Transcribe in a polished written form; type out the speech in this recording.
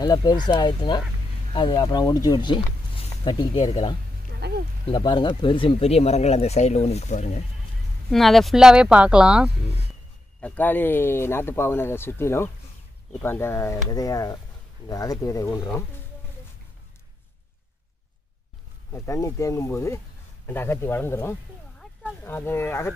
நல்லா பெருசாக ஆயிடுச்சுன்னா அது அப்புறம் ஒடிச்சு ஒடிச்சு கட்டிக்கிட்டே இருக்கலாம். இந்த பாருங்கள், பெருசு பெரிய மரங்கள் அந்த சைடில் ஒன்று இருக்குது பாருங்கள். அதை ஃபுல்லாகவே பார்க்கலாம். தக்காளி நாற்று பாவுனதை சுற்றிலும் இப்போ அந்த விதையை, இந்த அகத்தி விதையை ஊன்றோம். இந்த தண்ணி தேங்கும்போது அந்த அகத்தி வளர்ந்துடும். அது அகத்தி.